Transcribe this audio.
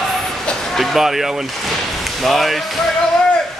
Big body, Owen. Nice.